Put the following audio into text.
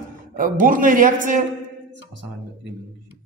Бурная реакция.